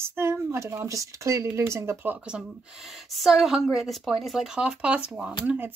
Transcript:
Them. I don't know, I'm just clearly losing the plot because I'm so hungry at this point. It's like 1:30. It's